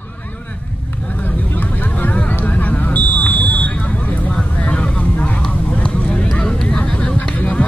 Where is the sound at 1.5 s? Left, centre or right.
Left.